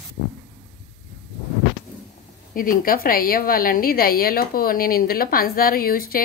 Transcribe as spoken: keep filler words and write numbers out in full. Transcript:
ఇది ఇంకా ఫ్రై అవ్వాలండి. ఇది అయ్యేలోపు నేను ఇందులో పంచదార యూజ్ చే.